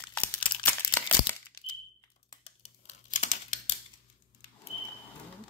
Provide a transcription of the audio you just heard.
(no speech)